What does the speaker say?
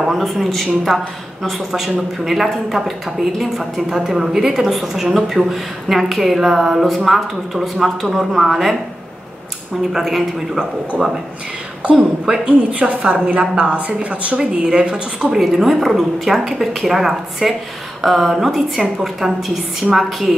Quando sono incinta non sto facendo più né la tinta per capelli, infatti in tanti ve lo chiedete, non sto facendo più neanche lo smalto, metto lo smalto normale, quindi praticamente mi dura poco, vabbè. Comunque inizio a farmi la base, vi faccio vedere, vi faccio scoprire dei nuovi prodotti, anche perché ragazze, notizia importantissima che